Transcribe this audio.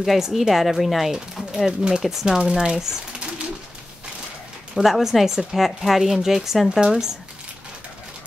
Guys eat at every night. Make it smell nice. Well, that was nice of Patty and Jake sent those.